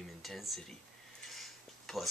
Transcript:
Intensity. Plus.